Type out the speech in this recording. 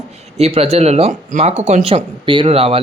ఈ ప్రజలలో మాకు కొంచెం పేరు రావాలి.